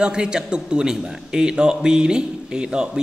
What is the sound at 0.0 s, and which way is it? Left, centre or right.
A man's voice, centre.